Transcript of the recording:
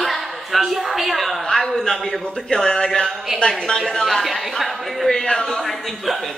Yeah. I would not be able to kill it like that. Like, not gonna lie. I'll be real. I think you could.